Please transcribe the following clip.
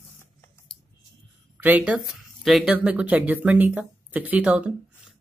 Creditors, creditors में कुछ adjustment नहीं था, 60,000।